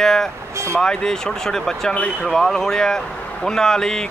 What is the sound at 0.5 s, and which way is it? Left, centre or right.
Speech, right.